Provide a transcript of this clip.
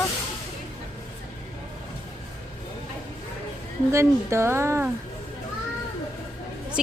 Ang ganda.